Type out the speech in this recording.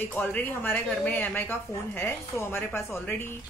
एक ऑलरेडी हमारे घर में MI का फ़ोन है, तो हमारे पास ऑलरेडी।